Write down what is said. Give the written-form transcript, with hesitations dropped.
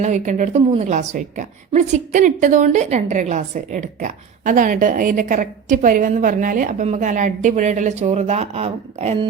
ഒഴിക്കേണ്ടടുത്ത് 3 glass ഒഴിക്കുക. നമ്മൾ chicken ഇട്ടതുകൊണ്ട് 2.5 glass എടുക്കുക. അതാണ് കേട്ടോ അതിന്റെ കറക്റ്റ് പരുവെന്ന് പറഞ്ഞാൽ. അപ്പം നമുക്ക് നല്ല അടിപൊളിയായിട്ടുള്ള ചോറ് ഇതാ.